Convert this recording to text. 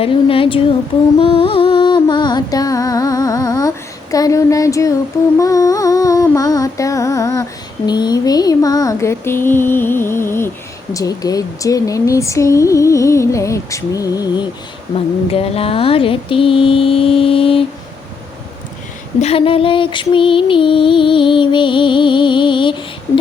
కరుణ జూపుమా మాతా, కరుణ జూపుమా మాతా, నీవే మాగతి. జగజ్జనని శ్రీలక్ష్మి మంగళారతి. ధనలక్ష్మి నీవే.